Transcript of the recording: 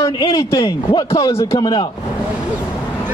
Anything. What color is it coming out?